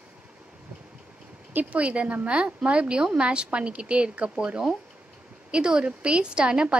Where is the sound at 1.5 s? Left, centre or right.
Right.